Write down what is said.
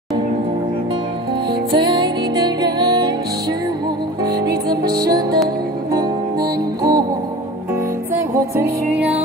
最爱你的人是我，你怎么舍得我难过？在我最需要。